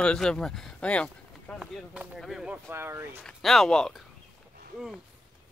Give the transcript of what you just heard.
I'm trying to get them in there. I mean, more flowery. Now walk. Ooh.